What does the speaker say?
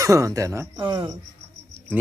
అంతేనా? ఆ.